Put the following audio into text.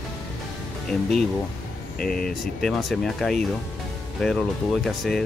En vivo, el sistema se me ha caído, pero lo tuve que hacer.